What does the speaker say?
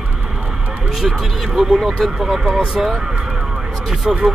J'équilibre mon antenne par rapport à ça, ce qui favorise.